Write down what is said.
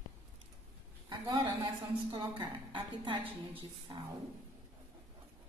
Agora, nós vamos colocar a pitadinha de sal.